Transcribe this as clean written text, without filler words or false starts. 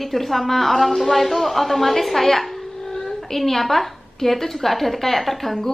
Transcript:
Tidur sama orang tua itu otomatis kayak ini apa? Dia itu juga ada kayak terganggu.